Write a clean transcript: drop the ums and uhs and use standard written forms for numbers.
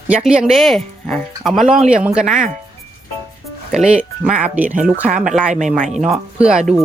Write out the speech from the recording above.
อยากเลี้ยงเด้เอามาลองเลี้ยงมึงกันนะ ก็เลยมาอัปเดตให้ลูกค้ารายใหม่ๆเนาะเพื่อดู